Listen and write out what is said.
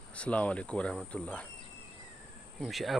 السلام علیکم ورحمۃ اللہ۔ یِم چھِ۔